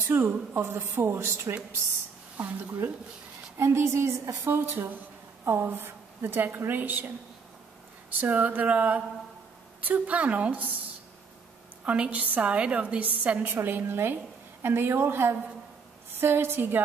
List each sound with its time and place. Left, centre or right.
0.0 s a woman's voice: right
1.2 s a woman's voice: right
2.3 s speech: right
3.5 s a woman's voice: right
4.5 s a woman's voice: right
8.2 s a woman's voice: right
11.8 s a woman's voice: right